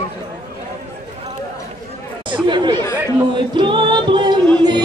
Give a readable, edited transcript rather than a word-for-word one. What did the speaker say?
Moj problem.